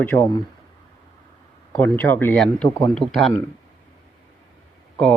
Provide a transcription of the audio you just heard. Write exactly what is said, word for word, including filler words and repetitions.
ผู้ชม คนชอบเหรียญทุกคนทุกท่าน ก็